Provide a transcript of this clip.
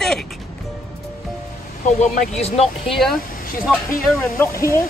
Thick. Oh, well, Maggie is not here. She's not here and not here.